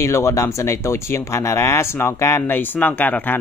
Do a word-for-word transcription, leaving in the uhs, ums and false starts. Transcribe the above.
លោកឧត្តមសេនីយ៍តូឈៀងផាណារ៉ា ស្នងការនៃស្នងការដ្ឋាន។